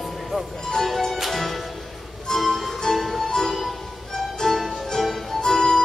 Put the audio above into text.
Okay.